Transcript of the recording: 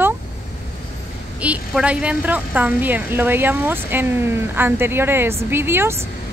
Y por ahí dentro también, lo veíamos en anteriores vídeos.